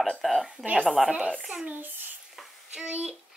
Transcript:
Though. They have a lot of books. Sesame Street.